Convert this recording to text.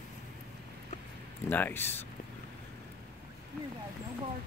Nice. Here, guys, no barking.